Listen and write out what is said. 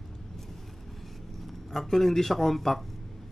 Actually, hindi siya compact.